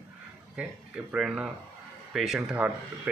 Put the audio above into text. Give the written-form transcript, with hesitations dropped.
Okay, ఎప్పుడైనా patient heart.